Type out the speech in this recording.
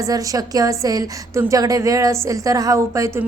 जर शक्य असेल, तुमच्याकडे वेळ असेल तर हा उपाय तुम्ही.